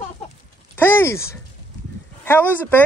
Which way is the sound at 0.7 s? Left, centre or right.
Centre.